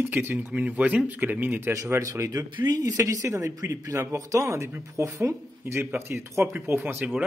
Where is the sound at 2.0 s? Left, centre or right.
Right.